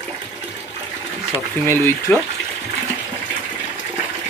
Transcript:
সব female withdraw.